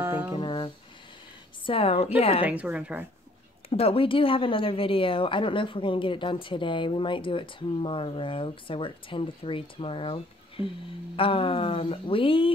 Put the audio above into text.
Thinking of. So, yeah. Different things we're going to try. But we do have another video. I don't know if we're going to get it done today. We might do it tomorrow because I work 10 to 3 tomorrow. We